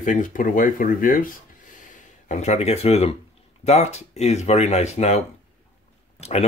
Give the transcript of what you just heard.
Things put away for reviews. I'm trying to get through them. That is very nice. Now, I know.